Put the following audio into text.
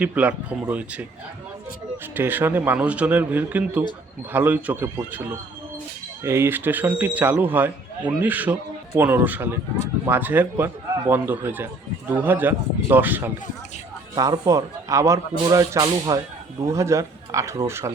Platform রয়েছে। স্টেশনে মানুষজনের ভিড় কিন্তু ভালোই চোখে পড়ছিল। এই স্টেশনটি চালু হয় 1915 সালে, মাঝে একবার বন্ধ হয়ে যায় 2010 সালে, তারপর আবার পুনরায় চালু হয় 2018 সালে।